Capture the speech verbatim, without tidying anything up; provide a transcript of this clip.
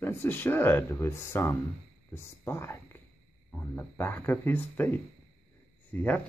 Spencer Shird with some the spike on the back of his feet. So you have to.